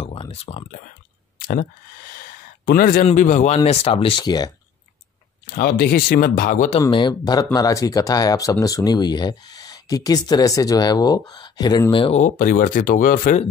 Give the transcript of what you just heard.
भगवान इस मामले में, है ना। पुनर्जन्म भी भगवान ने एस्टैब्लिश किया है। अब आप देखिए श्रीमद् भागवतम में भरत महाराज की कथा है, आप सबने सुनी हुई है कि किस तरह से जो है वो हिरण में वो परिवर्तित हो गए और फिर।